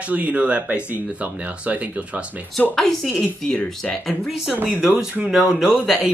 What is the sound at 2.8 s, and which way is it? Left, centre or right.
Speech, centre.